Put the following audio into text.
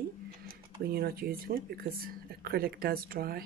when you're not using it, because acrylic does dry.